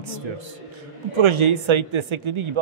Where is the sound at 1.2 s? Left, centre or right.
Right.